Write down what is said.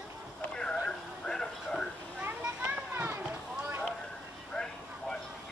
Okay, riders, random start. Riders ready. Watch the